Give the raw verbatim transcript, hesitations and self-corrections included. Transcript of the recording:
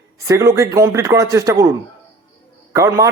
সেগুলোকে কমপ্লিট করার চেষ্টা করুন, কারণ মার্চ।